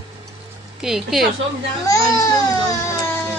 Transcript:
কি কি?